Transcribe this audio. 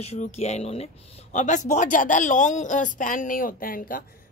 शुरू किया इन्होंने। और बस बहुत ज़्यादा लॉन्ग स्पैन नहीं होता है इनका।